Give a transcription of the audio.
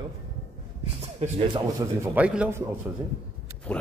Hier ist aus Versehen vorbeigelaufen, aus Versehen. Bruder.